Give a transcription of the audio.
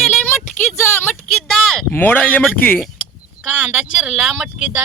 केलंय मटकी डाळ. मोड आली मटकी. कांदा चिरला, मटकी डाळ.